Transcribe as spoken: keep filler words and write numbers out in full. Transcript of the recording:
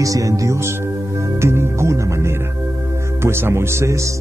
En Dios? De ninguna manera, pues a Moisés